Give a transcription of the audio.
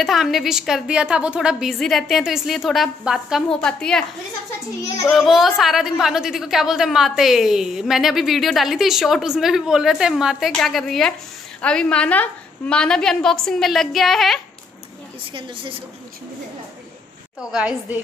था, हमने विश कर दिया था। वो थोड़ा बिजी रहते हैं तो इसलिए थोड़ा बात कम हो पाती है। मुझे सबसे अच्छा ये लगा वो सारा दिन भानु दीदी को क्या बोलते हैं, माते। मैंने अभी वीडियो डाली थी शॉर्ट, उसमें भी बोल रहे थे माते क्या कर रही है। अभी माना भी अनबॉक्सिंग में लग गया है। इसके अंदर से इसको कुछ मिलेगा। तो गाइस देख।